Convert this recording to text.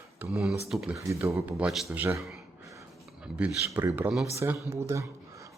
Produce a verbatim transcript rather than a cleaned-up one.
Тому в наступних відео ви побачите, вже більш прибрано все буде.